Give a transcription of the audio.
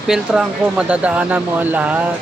Philtranco, madadaanan mo ang lahat.